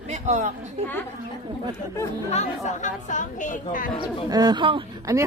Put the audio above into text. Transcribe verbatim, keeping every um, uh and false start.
ไม่ออก ห้องห้องซ้อมเพลงค่ะ เออห้องอันนี้